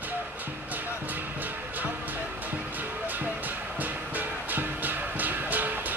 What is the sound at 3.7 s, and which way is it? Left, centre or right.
Music, right.